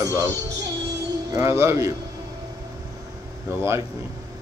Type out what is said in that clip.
I love. And I love you. You like me.